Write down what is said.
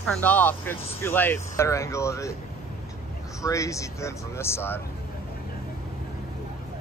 Turned off because it's too late. Better angle of it. Crazy thin from this side.